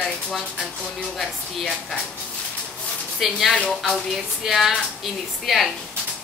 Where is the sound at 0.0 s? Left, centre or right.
Centre.